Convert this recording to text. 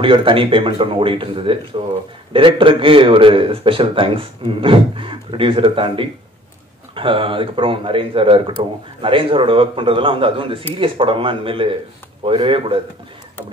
அப்படி ஒரு தனி பேமெண்ட் ஒன்று ஓடிட்டு இருந்தது. ஸோ டிரெக்டருக்கு ஒரு ஸ்பெஷல் thanks, ப்ரொடியூசரை தாண்டி. அதுக்கப்புறம் நரேன் சாராக இருக்கட்டும், நரேன் சாரோட ஒர்க் பண்ணுறதெல்லாம் வந்து அதுவும் இந்த சீரியஸ் படம்லாம் இனிமேல் போயிடவே கூடாது. அப்படி.